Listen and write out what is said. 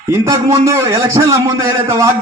ఇంతకు ముందు ఎలక్షన్ల ముందు ఏదైతే